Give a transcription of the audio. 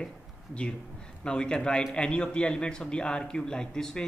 0. Now we can write any of the elements of the R cube like this way.